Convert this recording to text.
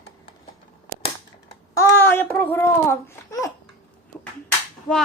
А, я програв. Ну,